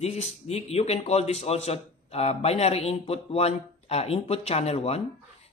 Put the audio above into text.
You can call this also binary input 1, input channel 1.